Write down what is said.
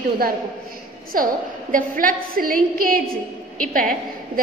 2 தான் இருக்கும். ஸோ இந்த ஃப்ளக்ஸ் லிங்கேஜ், இப்போ இந்த